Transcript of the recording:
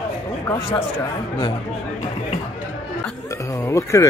Oh gosh, that's dry. No. Oh, look at